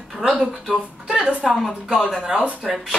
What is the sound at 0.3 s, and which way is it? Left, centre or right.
Speech, right.